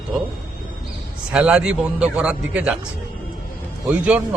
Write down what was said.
Salary বন্ধ করার দিকে যাচ্ছে। ওই জন্য।